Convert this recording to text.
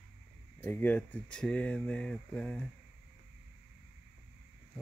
I got the chair and everything.